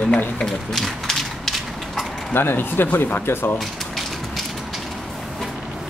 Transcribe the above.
옛날 했던 것들. 나는 휴대폰이 바뀌어서.